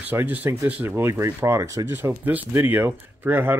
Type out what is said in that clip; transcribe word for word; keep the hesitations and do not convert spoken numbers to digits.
So I just think this is a really great product. So I just hope this video, figure out how to